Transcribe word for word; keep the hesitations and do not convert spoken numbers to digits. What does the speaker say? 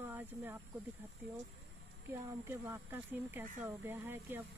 आज मैं आपको दिखाती हूँ कि आम के बाग का सीन कैसा हो गया है कि अब।